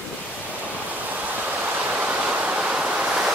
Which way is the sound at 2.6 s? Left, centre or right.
Centre.